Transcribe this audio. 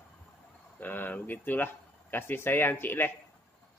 Ha, begitulah kasih sayang Cik Leh.